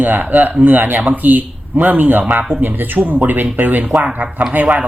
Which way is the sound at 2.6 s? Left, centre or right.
Right.